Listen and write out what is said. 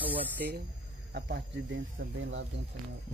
O aterro, a parte de dentro também, lá dentro. Né?